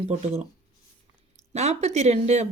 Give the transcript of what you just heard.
போட்டுக்கிறோம். 42.